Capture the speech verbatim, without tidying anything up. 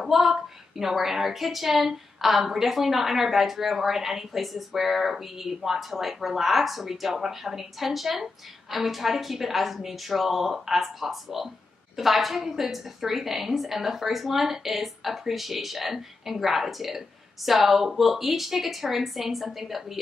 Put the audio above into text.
Walk, you know, we're in our kitchen. Um, we're definitely not in our bedroom or in any places where we want to like relax or we don't want to have any tension. And we try to keep it as neutral as possible. The vibe check includes three things, and the first one is appreciation and gratitude. So we'll each take a turn saying something that we